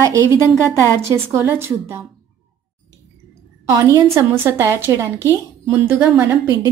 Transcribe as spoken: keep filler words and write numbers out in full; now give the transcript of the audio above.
ఏ విధంగా తయారు చేసుకోవాలో చూద్దాం. ఆనియన్ సమోసా తయారు చేయడానికి ముందుగా మనం పిండి